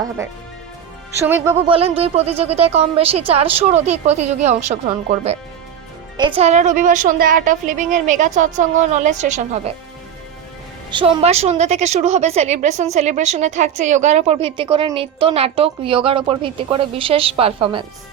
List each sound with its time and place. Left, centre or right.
1.5 s a woman's voice: centre
10.9 s a woman's voice: centre